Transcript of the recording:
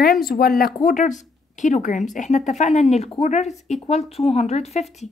Grams ولا quarters kilograms؟ إحنا اتفقنا ان ال quarters equal 250.